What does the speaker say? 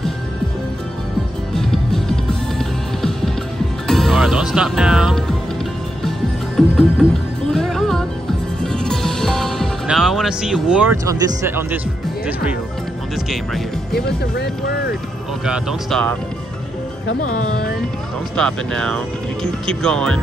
All right, don't stop now. Order up. Now I want to see words on this set, on this reel, on this game right here. Give us a red word. Oh God, don't stop. Come on. Don't stop it now. You can keep going.